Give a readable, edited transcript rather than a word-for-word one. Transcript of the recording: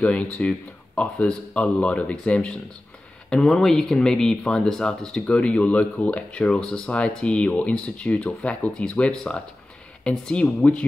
Going to offers a lot of exemptions. And one way you can maybe find this out is to go to your local actuarial society or institute or faculty's website and see which